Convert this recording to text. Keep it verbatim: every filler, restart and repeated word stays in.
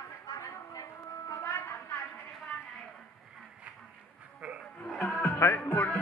เพราะว่าสามตานี่จะได้บ้างไง เฮ้ยคุณ